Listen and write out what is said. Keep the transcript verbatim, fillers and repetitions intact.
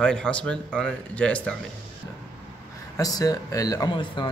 هاي الحاسبة اللي أنا جاي استعملها. هسه الأمر الثاني.